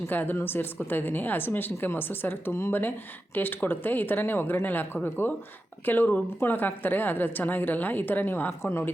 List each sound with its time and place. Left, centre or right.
0.1 s a woman's voice: left